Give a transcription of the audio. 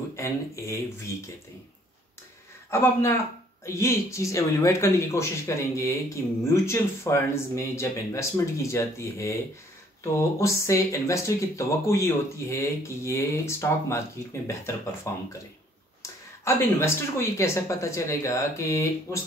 NAV कहते हैं। अब अपना ये चीज़ एवेल्युएट करने की कोशिश करेंगे कि म्यूचुअल फंड्स में जब इन्वेस्टमेंट की जाती है तो उससे इन्वेस्टर की तवक्को ये होती है कि ये स्टॉक मार्केट में बेहतर परफॉर्म करें। अब इन्वेस्टर को ये कैसे पता चलेगा कि उस